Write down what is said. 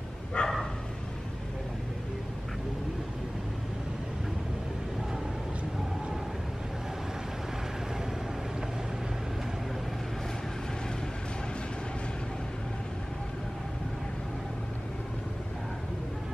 (no speech)